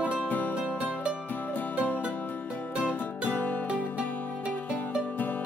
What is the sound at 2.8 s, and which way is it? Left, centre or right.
Music, left.